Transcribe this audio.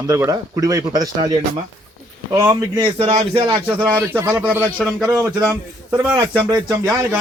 అందరూ కూడా కుడివైపు ప్రదక్షిణాలు చేయండి అమ్మా. ఓం విఘ్నేశ్వర విశాలాక్షసరా వృక్ష ఫల ప్రదక్షిణం కరోమచిదం సర్వాలక్ష్యం ప్రేక్షం యాని.